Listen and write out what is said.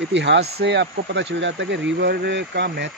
इतिहास से आपको पता चल जाता है कि रिवर का महत्व।